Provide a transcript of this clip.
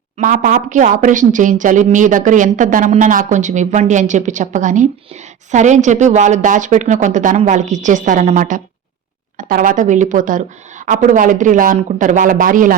మా పాపకి ఆపరేషన్ చేయించాలి, మీ దగ్గర ఎంత ధనమున్నా నాకు కొంచెం ఇవ్వండి అని చెప్పి చెప్పగానే సరే అని చెప్పి వాళ్ళు దాచిపెట్టుకున్న కొంత ధనం వాళ్ళకి ఇచ్చేస్తారన్నమాట. తర్వాత వెళ్ళిపోతారు. అప్పుడు వాళ్ళిద్దరు ఇలా అనుకుంటారు, వాళ్ళ భార్య ఇలా.